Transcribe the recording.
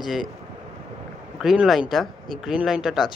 যে গ্রিন লাইনটা, এই গ্রিন লাইনটা টাচ।